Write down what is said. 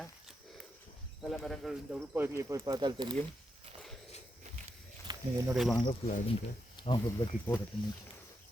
பல மரங்கள் இந்த உள்பகுதியை போய் பார்த்தால் தெரியும். நீங்கள் என்னுடைய வாங்க, ஃபுல்லாக எடுங்க, அவங்க வெட்டி போடட்டும்.